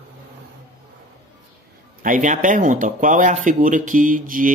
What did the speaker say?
Aí vem a pergunta, ó, qual é a figura que